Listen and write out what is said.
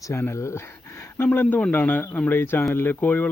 Channel. നമ്മളെന്തുകൊണ്ടാണ് നമ്മുടെ ഈ ചാനലിൽ കോഴി